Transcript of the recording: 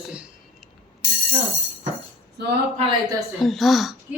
সব ফালাইতেছে। আল্লাহ।